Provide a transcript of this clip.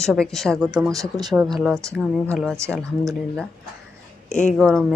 সবাইকে স্বাগতম। আশা করি সবাই ভালো আছেন, আমি ভালো আছি আলহামদুলিল্লাহ। এই গরমে।